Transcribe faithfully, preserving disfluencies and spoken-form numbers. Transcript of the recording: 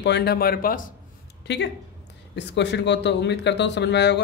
Point है हमारे पास, ठीक है। इस क्वेश्चन को तो उम्मीद करता हूँ समझ में आया होगा।